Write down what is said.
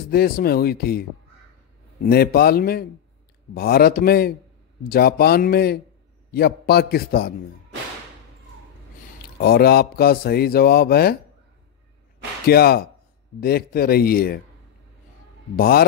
देश में हुई थी? नेपाल में, भारत में, जापान में या पाकिस्तान में? और आपका सही जवाब है क्या? देखते रहिए। भारत।